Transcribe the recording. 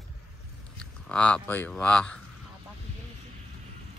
હા ભાઈ વાહ.